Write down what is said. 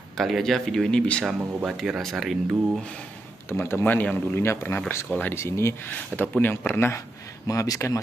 Kali aja video ini bisa mengobati rasa rindu teman-teman yang dulunya pernah bersekolah di sini ataupun yang pernah menghabiskan.